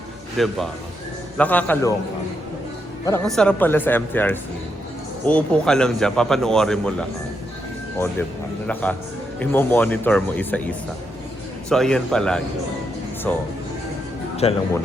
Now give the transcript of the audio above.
Diba? Nakakaloka. Parang ang sarap pala sa MTRC. Uupo ka lang dyan, papanoorin mo lahat. O, diba? Imo-monitor mo isa-isa. So, ayan pala yun. So, dyan lang muna.